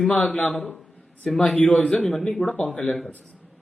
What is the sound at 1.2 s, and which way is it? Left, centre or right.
Speech, centre.